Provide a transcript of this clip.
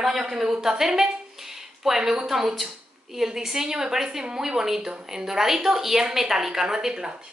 Moños que me gusta hacerme, pues me gusta mucho. Y el diseño me parece muy bonito, en doradito y es metálica, no es de plástico.